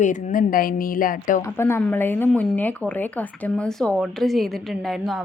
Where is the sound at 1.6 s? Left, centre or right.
Centre.